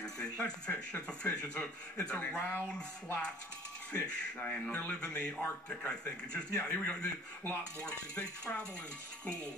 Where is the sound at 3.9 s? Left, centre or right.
Centre.